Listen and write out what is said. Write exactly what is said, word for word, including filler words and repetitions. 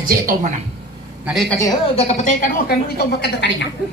Jeto manang. Na de kasi eh gakapatay ka no kan ito makatataringa.